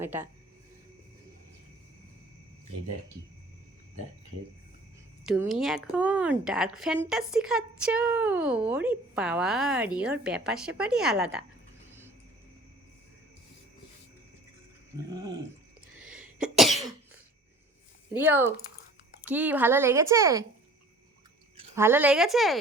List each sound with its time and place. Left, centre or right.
0.0 s a woman's voice: centre
5.2 s a woman's voice: centre
16.0 s cough: centre
18.1 s a woman's voice: centre
21.6 s a woman's voice: centre